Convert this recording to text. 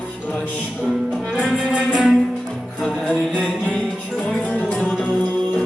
Aşkım kaderle ilk oyunu.